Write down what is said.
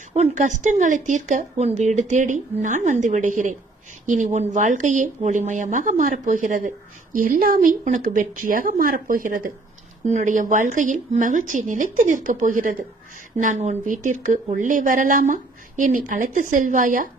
உன் கஷ்டங்களை தீர்க்க உன் வீடு தேடி நான் வந்து விடுகிறேன். இனி உன் வாழ்க்கையே ஒளிமயமாக மாறப்போகிறது. எல்லாமே உனக்கு வெற்றியாக மாறப்போகிறது. உன்னுடைய வாழ்க்கையில் மகிழ்ச்சி நிலைத்து நிற்கப் போகிறது. நான் உன் வீட்டிற்கு உள்ளே வரலாமா? என்னை அழைத்து செல்வாயா?